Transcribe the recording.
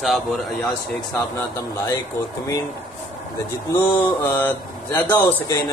साहब और अयाज शेख साहब ना तम लाइक और कमेंट जितनो ज्यादा हो सके।